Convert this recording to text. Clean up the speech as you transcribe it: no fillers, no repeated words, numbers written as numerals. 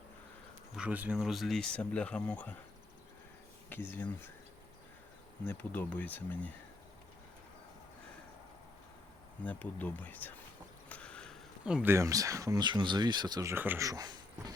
Щось він розлізся, бляха-муха. Якийсь він не подобається мені. Не подобається. Ну, дивимося. Головне, що він завівся, це вже хорошо.